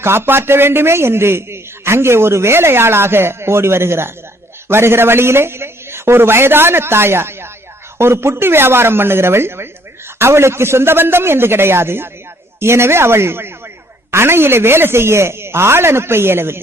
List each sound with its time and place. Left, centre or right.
0.0 s a man's voice: right